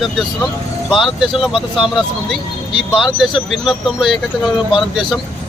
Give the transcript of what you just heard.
చేస్తున్నాం. భారతదేశంలో మత సామరస్యం ఉంది. ఈ భారతదేశం భిన్నత్వంలో ఏకత్వం భారతదేశం.